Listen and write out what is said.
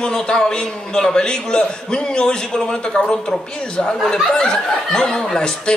No estaba viendo la película, a ver si por lo menos este cabrón tropieza, algo le pasa. No, no, la